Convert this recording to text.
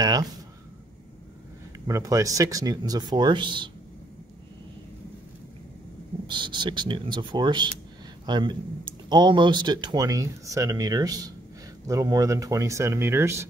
Half. I'm going to apply 6 newtons of force. Oops, 6 newtons of force. I'm almost at 20 centimeters, a little more than 20 centimeters.